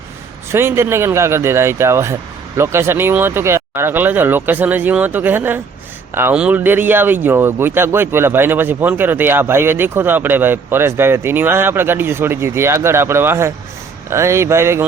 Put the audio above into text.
સુઈન્દરનગર કા કરી દેતા. અહીં ત્યાં લોકેશન એવું હતું કે મારા કલેજ લોકેશન જ એવું હતું કે હે ને આ અમૂલ ડેરી આવી ગયો. હવે ગોઈતા ગોઈત પેલા ભાઈને પછી ફોન કર્યો તો આ ભાઈએ દેખો તો આપણે ભાઈ પરેશભાઈ તેની વાહે આપણે ગાડી છોડી દીધી આગળ આપણે વાહે. એ ભાઈ કે.